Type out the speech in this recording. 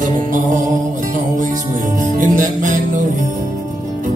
Love 'em all and always will. In that magnolia.